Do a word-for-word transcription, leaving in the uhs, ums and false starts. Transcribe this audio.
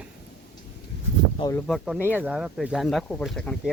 હવે લગભગ તો નહીં જ આવે, તો ધ્યાન રાખવું પડશે, કારણ કે.